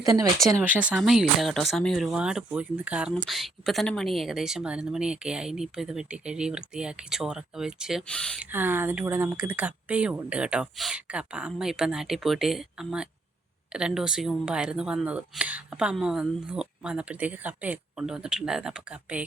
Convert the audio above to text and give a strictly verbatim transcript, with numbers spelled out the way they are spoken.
തന്നെ വെച്ചേനെ, പക്ഷേ സമയമില്ല കേട്ടോ. സമയം ഒരുപാട് പോയി. കാരണം ഇപ്പം തന്നെ മണി ഏകദേശം പതിനൊന്ന് മണിയൊക്കെ ആയി. ഇനിയിപ്പോൾ ഇത് വെട്ടി കഴുകി വൃത്തിയാക്കി ചോറൊക്കെ വെച്ച് അതിന്റെ കൂടെ നമുക്കിത് കപ്പയും ഉണ്ട് കേട്ടോ. കപ്പ അമ്മ ഇപ്പം നാട്ടിൽ പോയിട്ട് അമ്മ രണ്ട് ദിവസത്തേക്ക് മുമ്പായിരുന്നു വന്നത്. അപ്പോൾ അമ്മ വന്നു വന്നപ്പോഴത്തേക്ക് കപ്പയൊക്കെ കൊണ്ടുവന്നിട്ടുണ്ടായിരുന്നു. അപ്പോൾ കപ്പയൊക്കെ.